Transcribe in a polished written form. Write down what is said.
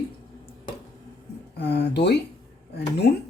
দই, নুন।